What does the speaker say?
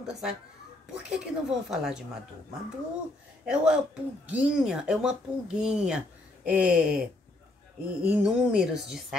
Dançar. Por que que não vão falar de Madu? Madu é uma pulguinha, em números de